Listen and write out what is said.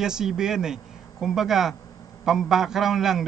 ABS-CBN eh. Kumbaga, pang-background lang.